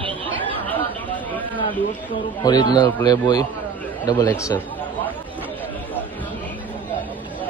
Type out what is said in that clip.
Original Playboy XXL.